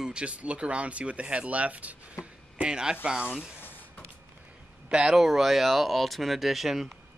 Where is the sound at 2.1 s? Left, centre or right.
Centre.